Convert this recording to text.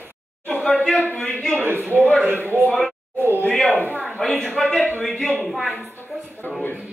Что хотят, то и делают. Дырявые. Они что хотят, то и делают. Вань, успокойся.